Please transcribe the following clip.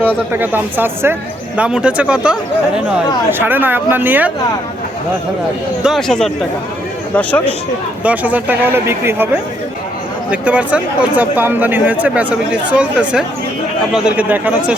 হাজার টাকা দাম চাচ্ছে। দাম উঠেছে কত? 9.5। আপনার নিয়ে 10,000 টাকা। দর্শক, 10,000 টাকা হলে বিক্রি হবে। দেখতে পাচ্ছেন পর্যাপ্ত আমদানি হয়েছে, বেচা বিক্রি চলতেছে। আপনাদেরকে দেখানোর চেষ্টা।